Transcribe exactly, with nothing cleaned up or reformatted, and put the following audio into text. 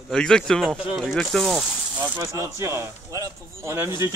Exactement, exactement. On va pas se mentir. Voilà, pour vous On a mis des